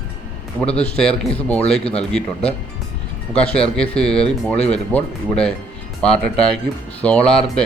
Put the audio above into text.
ഇവിടുന്ന് stair case മുകളിലേക്ക് നൽകിയിട്ടുണ്ട്. നമുക്ക് ആ സ്റ്റെയർ കേസ് കയറി മുകളിൽ വരുമ്പോൾ ഇവിടെ വാട്ടർ ടാങ്കും സോളാറിന്റെ.